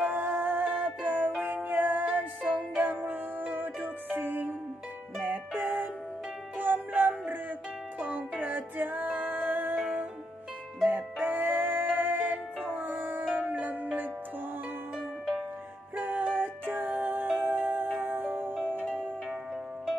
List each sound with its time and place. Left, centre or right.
0.0 s music: right
16.0 s music: right
18.7 s music: centre